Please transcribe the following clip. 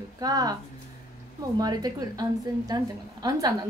か、もう生まれてくる安全、なんていうのかな、安産な。